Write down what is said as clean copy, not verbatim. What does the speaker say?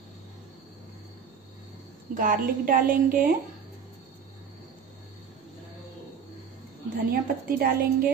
Garlic डालेंगे, धनिया पत्ती डालेंगे।